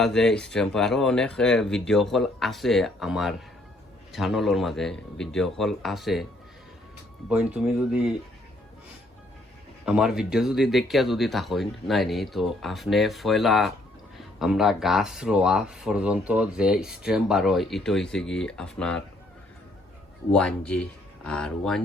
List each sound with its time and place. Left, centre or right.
0.0 s speech: centre
7.3 s speech: centre
9.8 s speech: centre
20.3 s speech: centre